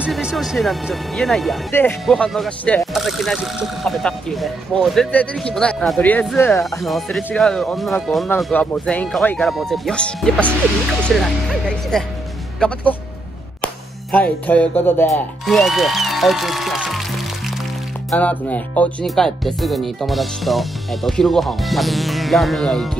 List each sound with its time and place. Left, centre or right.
0.0 s speech: centre
14.1 s speech: centre
18.1 s speech: centre